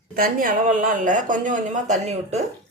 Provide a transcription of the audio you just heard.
தண்ணி அளவெல்லாம் இல்லை, கொஞ்சம் கொஞ்சமாக தண்ணி விட்டு.